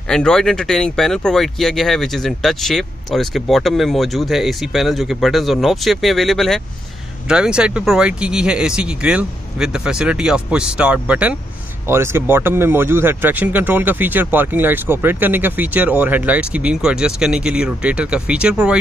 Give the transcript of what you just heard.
Android entertaining panel provide किया गया है which is in touch shape और इसके बॉटम में मौजूद है एसी पैनल जो कि बटन्स और नॉब शेप में अवेलेबल है। ड्राइविंग साइड पे प्रोवाइड की गई है एसी की grille with the facility of push start button और इसके बॉटम में मौजूद है ट्रैक्शन कंट्रोल का feature, parking lights को ऑपरेट करने का फीचर और हेडलाइट्स की बीम को एडजस्ट करने के लिए रोटेटर का फीचर प्रोवाइड।